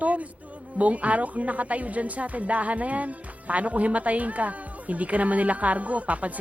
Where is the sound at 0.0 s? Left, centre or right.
Right.